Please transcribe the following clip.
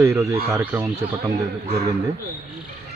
ఈరోజు ఈ కార్యక్రమం చేపట్టడం జరిగింది.